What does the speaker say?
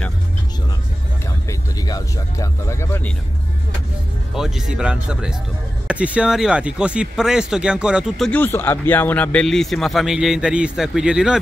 Ci sono un campetto di calcio accanto alla capannina. Oggi si pranza presto. Ragazzi, siamo arrivati così presto che è ancora tutto chiuso. Abbiamo una bellissima famiglia interista qui dietro di noi.